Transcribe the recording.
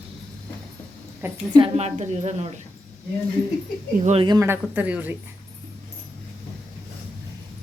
ಕಟ್ಟಿನ ಸಾರು ಮಾಡ್ತಾರೆ ಇವ್ರ ನೋಡ್ರಿ. ಈಗ ಹೋಳ್ಗೆ ಮಾಡಾಕತ್ತಾರ ಇವ್ರಿ.